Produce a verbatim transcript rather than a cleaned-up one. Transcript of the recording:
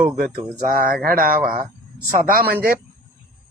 योग तुझा घडावा. सदा म्हणजे.